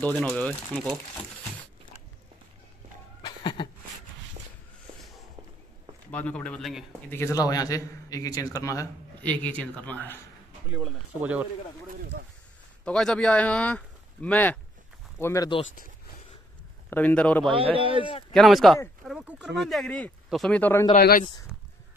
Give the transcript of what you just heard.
2 दिन हो गए उनको। बाद में कपड़े बदलेंगे। ये देखिए चला हुआ यहाँ से, एक ही चेंज करना है, एक ही चेंज करना है। सुबह। तो गाइस अभी आए हैं मैं और मेरे दोस्त रविंदर और भाई है, क्या नाम है इसका? तो सुमित और रविंदर आए गाइस।